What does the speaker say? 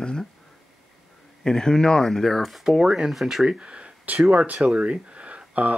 Isn't it? In Hunan, there are 4 infantry, 2 artillery,